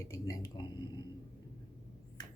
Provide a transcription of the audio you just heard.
Tignan kung.